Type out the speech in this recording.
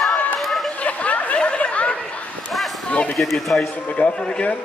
You want me to give you a Tyson McGuffin again?